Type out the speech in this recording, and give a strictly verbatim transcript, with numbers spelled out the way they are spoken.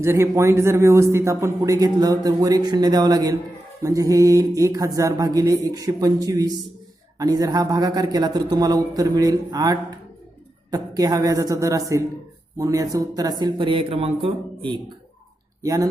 जर हे पॉईंट जर व्यवस्थित आपण पुढे घेतलं तर वर एक शून्य द्यावं लागेल, म्हणजे हे येईल एक हजार भागिले एकशे पंचवीस आणि जर हा भागाकार केला तर तुम्हाला उत्तर मिळेल आठ टक्के हा व्याजाचा दर असेल, म्हणून याचं उत्तर असेल पर्याय क्रमांक एक. यानंतर.